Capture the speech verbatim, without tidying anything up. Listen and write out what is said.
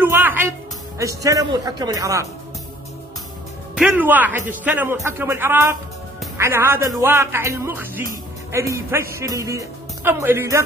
واحد استلموا حكم العراق، كل واحد استلموا حكم العراق على هذا الواقع المخزي اللي يفشل اللي اللي.